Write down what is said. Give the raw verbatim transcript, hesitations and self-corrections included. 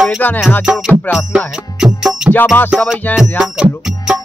निवेदन है, हाथ जोड़ के प्रार्थना है, जब आप सभी जाए ध्यान कर लो।